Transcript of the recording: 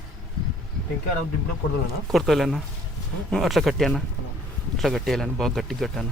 ఇంకా దింపడం కొడుతున్నా. కొడతలేనా? అట్లా కట్టానా, అట్లా కట్టేయాలన్న, బాగా గట్టిగా కట్టాను.